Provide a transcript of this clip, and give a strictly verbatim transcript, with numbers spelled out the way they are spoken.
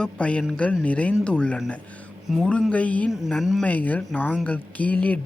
பயன்கள் நிறைந்துள்ளன. முருங்கையின் நன்மைகள் நாங்கள் கீழே.